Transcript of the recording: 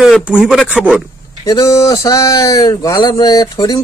পুহিব নে খাব? এইটো ছাৰ গঁৰালত থৈ দিম।